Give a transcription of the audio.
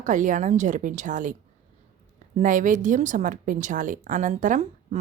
కళ్యాణం జరిపించాలి. నైవేద్యం సమర్పించాలి. అనంతరం.